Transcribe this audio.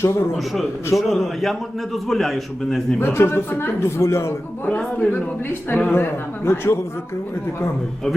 Що ви робите? Ну, що, Що ви робите? Я не дозволяю, щоб мене знімали. Чого ж до сих пір дозволяли? Обов'язки, ви публічна людина, ми маємо Для чого ви право фільмувати. закриваєте камеру?